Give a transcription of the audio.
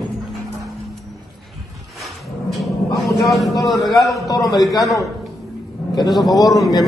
Vamos, chaval, un toro de regalo, un toro americano. Que nos hizo favor mi amigo.